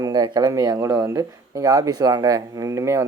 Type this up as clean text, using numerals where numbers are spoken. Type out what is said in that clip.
கிளம்பி என் கூட வந்து நீங்கள் ஆஃபீஸ் வாங்க, இனிமேல் வந்து.